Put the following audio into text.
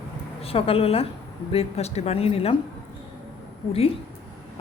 সকালবেলা ব্রেকফাস্টে বানিয়ে নিলাম পুরি।